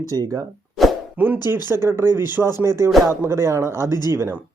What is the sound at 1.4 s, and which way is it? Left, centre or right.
Speech, left.